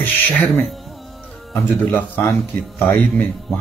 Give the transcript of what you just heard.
शहर में अमजदुल्ला खान की ताईद में वहां।